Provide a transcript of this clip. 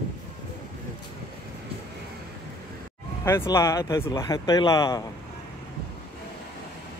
Tesla Tesla Tesla.